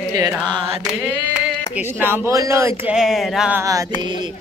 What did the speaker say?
राधे कृष्णा बोलो जय राधे।